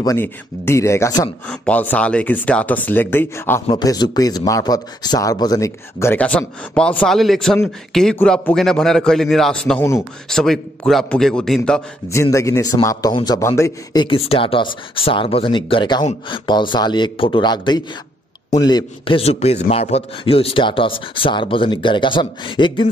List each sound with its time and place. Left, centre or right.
0.0 s a man's voice: centre
14.0 s a man's voice: left